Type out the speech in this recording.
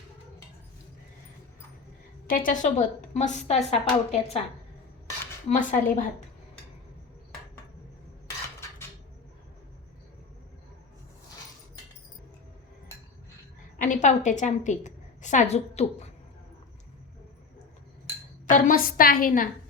त्याच्यासोबत मस्त असा पावट्याचा मसाले भात. आणि पावट्याच्या आमटीत साजूक तूप. तर मस्त आहे ना.